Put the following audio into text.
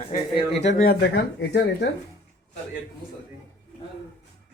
এটার মেয়াদ দেখান, এটার।